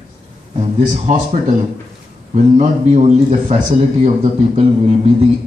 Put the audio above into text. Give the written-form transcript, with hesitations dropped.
And this hospital will not be only the facility of the people, will be the